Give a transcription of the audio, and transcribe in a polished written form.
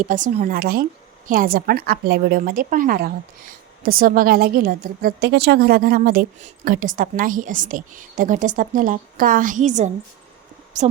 पासून होणार आहे हे आज आपण आपल्या व्हिडिओमध्ये पाहणार आहोत. तसं बघायला गेलं तर प्रत्येकाच्या घराघरामध्ये घटस्थापना ही असते. तर घटस्थापनेला काही जण.